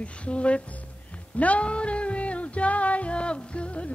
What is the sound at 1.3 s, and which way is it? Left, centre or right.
Music, left.